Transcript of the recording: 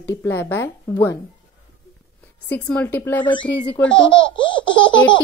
Multiply by 1. 6 multiply by 3 is equal to 18.